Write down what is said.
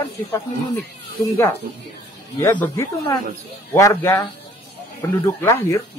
Sifatnya unik, tunggal. Ya begitu mas, warga penduduk lahir.